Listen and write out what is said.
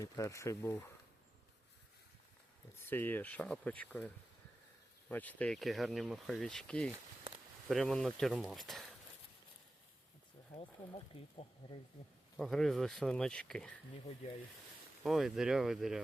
Перший був з цією шапочкою. Бачите, які гарні маховички. Прямо натюрморт. Цього слимаки погризли. Погризли слимачки. Негодяї. Ой, дирявий, дирявий.